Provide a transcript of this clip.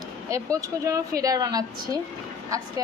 এই পুচকুর জন্য ফিডার বানাচ্ছি আজকে।